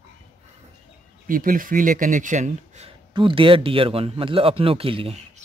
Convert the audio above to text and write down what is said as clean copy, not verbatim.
People feel a connection to their dear one, मतलब अपनों के लिए।